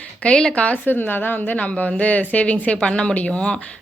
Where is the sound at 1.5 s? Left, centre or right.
Left.